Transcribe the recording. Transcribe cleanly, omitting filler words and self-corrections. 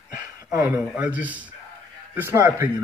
I don't know. It's my opinion.